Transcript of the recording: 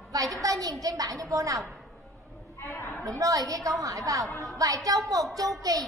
Vậy chúng ta nhìn trên bảng cho cô nào. Đúng rồi, ghi câu hỏi vào. Vậy trong một chu kỳ.